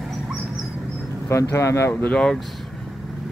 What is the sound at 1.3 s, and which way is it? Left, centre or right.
Speech, left.